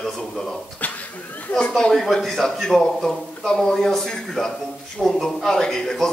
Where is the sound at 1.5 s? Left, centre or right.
Left.